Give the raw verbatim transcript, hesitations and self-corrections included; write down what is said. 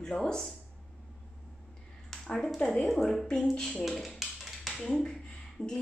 Close. அடுத்தது ஒரு pink shade, pink.